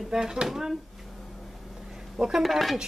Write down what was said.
Back on. We'll come back and